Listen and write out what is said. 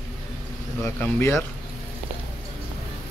Se va a cambiar.